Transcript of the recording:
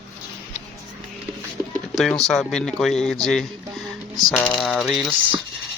Ito yung sabi ni Kuya AJ sa Reels.